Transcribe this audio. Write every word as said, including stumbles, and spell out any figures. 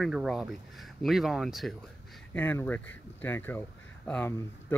To Robbie, Levon too, and Rick Danko. Um,